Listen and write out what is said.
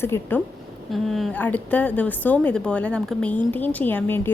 കിട്ടും. അടുത്ത ദിവസവും ഇതുപോലെ നമുക്ക് മെയിൻറ്റെയിൻ ചെയ്യാൻ വേണ്ടി.